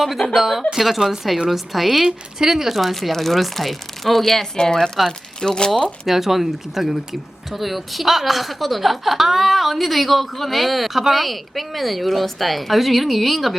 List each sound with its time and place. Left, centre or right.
0.3 s speech: centre
6.1 s speech: centre